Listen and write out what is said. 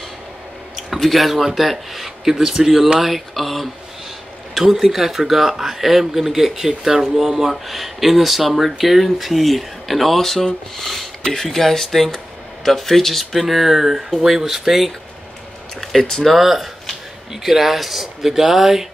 If you guys want that, give this video a like. Don't think I forgot, I am gonna get kicked out of Walmart in the summer, guaranteed. And also, if you guys think the fidget spinner away was fake, it's not. You could ask the guy.